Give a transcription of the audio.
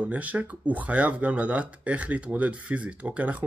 נשק, הוא חייב גם לדעת איך להתמודד פיזית. אוקיי, אנחנו